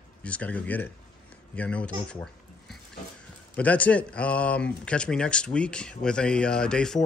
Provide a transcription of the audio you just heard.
You just got to go get it. You got to know what to look for. But that's it. Catch me next week with a day 4.